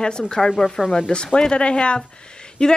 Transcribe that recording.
I have some cardboard from a display that I have. You guys